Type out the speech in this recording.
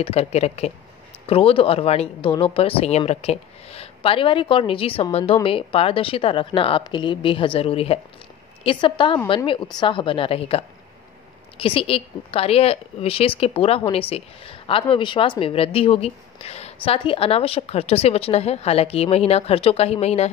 करके रखें। क्रोध और वाणी दोनों पर संयम रखें। पारिवारिक और निजी संबंधों में पारदर्शिता रखना आपके लिए बेहद ज़रूरी है। इस सप्ताह मन में उत्साह बना रहेगा। किसी एक कार्य विशेष के पूरा होने से आत्मविश्वास में वृद्धि होगी। साथ ही अनावश्यक खर्चों से बचना है। हालांकि ये महीना खर्चों का ही महीना है।